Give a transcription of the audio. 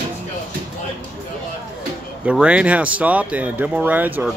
The rain has stopped and demo rides are